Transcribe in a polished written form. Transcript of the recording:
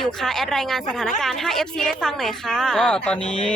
อยู่คะแอดรายงานสถานการณ์ให้ FC ได้ฟังหน่อยค่ะ ก็ตอนนี้